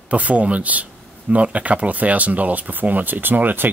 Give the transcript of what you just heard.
Performance, not a couple of thousand dollars performance. It's not a